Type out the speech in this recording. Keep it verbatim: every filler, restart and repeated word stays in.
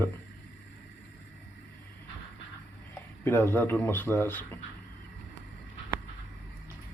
Biraz daha durması lazım.